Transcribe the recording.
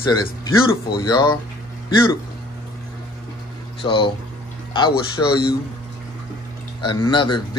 Said it's beautiful, y'all. Beautiful. So I will show you another video.